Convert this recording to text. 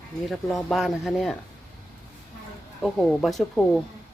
นี่รอบๆบ้านนะคะเนี่ย โอ้โหใบชะพู